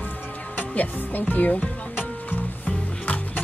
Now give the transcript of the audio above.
Yes, thank you.